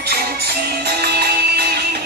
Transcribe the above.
真情。